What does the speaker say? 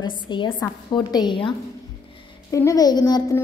Press ചെയ്യുക, support ചെയ്യുക. പിന്നെ വൈകുന്നേരത്തിന്.